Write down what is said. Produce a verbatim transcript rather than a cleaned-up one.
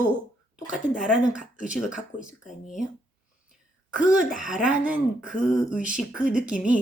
똑같은 나라는 가- 의식을 갖고 있을 거 아니에요? 그 나라는 그 의식, 그 느낌이.